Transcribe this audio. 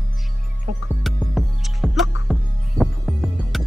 Look. Look.